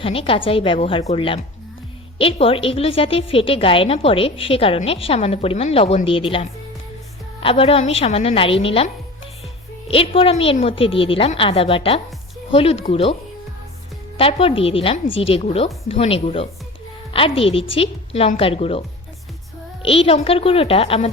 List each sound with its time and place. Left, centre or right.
0.0 s a woman's voice: left
9.9 s a woman's voice: left
14.2 s a woman's voice: left